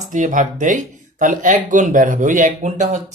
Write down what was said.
দিয়ে ভাগ দেই তাহলে এক গুণ বের হবে। ওই এক গুণটা হচ্ছে।